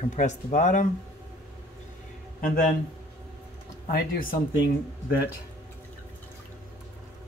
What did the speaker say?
Compress the bottom, and then I do something that